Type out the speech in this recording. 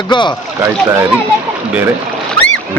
ಕಾಯ್ತಾ ಇರಿ ಬೇರೆ.